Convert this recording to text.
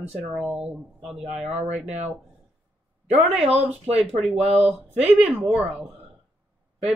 Are all on the IR right now. Darnay Holmes played pretty well. Fabian Moreau.